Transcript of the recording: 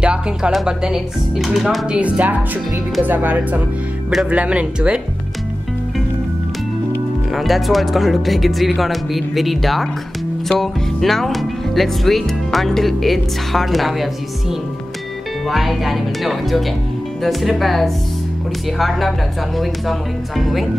Dark in color, but then it will not taste that sugary because I've added some bit of lemon into it. Now that's what it's going to look like. It's really going to be very dark. So now let's wait until it's hard. Now we have seen the wild animal. No, it's okay. The syrup has, what do you say, hardened up. Now it's not moving, it's not moving, it's not moving.